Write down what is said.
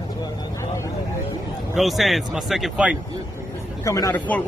Ghost Hands, my second fight. Coming out of Fort